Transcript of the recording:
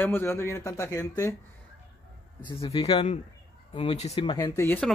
Vemos de dónde viene tanta gente. Si se fijan, muchísima gente. Y eso no.